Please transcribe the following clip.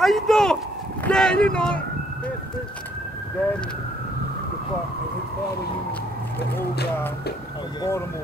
How you doing? Yeah, you know it. His daddy used to fuck, and his father used the old guy from Baltimore.